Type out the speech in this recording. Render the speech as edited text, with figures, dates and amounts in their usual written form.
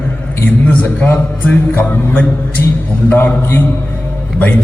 ഇന്ന് സക്കാത്ത് കമ്മിറ്റി ഉണ്ടാക്കി.